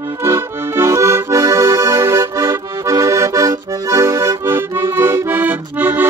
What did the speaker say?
(no speech)